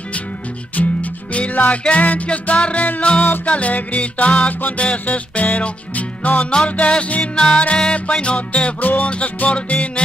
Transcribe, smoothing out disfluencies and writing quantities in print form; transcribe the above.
Y la gente está re loca, le grita con desespero: no nos des sin arepa y no te frunzas por dinero.